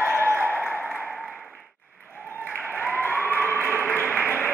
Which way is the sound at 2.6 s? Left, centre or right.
Left.